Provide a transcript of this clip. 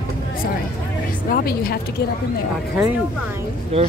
Sorry. Robbie, you have to get up in there. I can't.